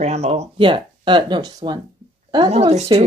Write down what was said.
Bramble. Yeah. No, just one. No, it's two.